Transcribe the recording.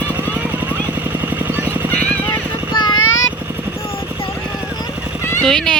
ตุ้ยแน่